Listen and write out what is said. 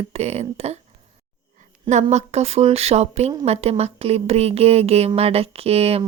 ಅಂತ. ನಮ್ಮಕ್ಕ full shopping ಮತ್ತು ಮಕ್ಕಳಿಬ್ಬರಿಗೆ ಗೇಮ್ ಆಡೋಕ್ಕೆ.